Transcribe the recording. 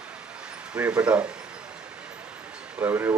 പ്രിയപ്പെട്ട റവന്യൂ.